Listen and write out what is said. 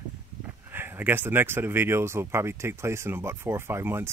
I guess the next set of videos will probably take place in about 4 or 5 months.